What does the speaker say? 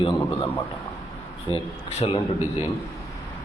విధంగా ఉంటుంది అనమాట. So excellent design.